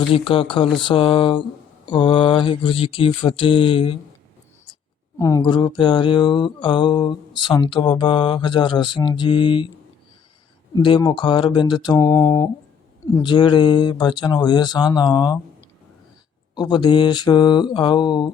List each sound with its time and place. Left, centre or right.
0.1 s mantra: centre
5.2 s speech: centre
10.8 s speech: centre
16.6 s speech: centre